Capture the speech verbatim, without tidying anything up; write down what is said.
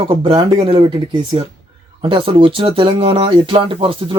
ఒక బ్రాండ్గా నిలబెట్టిండు కేసీఆర్. అంటే అసలు వచ్చిన తెలంగాణ ఎట్లాంటి పరిస్థితుల్లో.